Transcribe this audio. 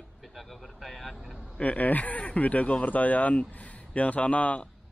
Beda kepercayaan. Beda kepercayaan. Yang sana.